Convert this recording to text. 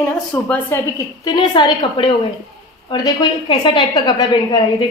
ना सुबह से अभी कितने सारे कपड़े हो गए और देखो ये कैसा टाइप का कपड़ा पहन कर आई है।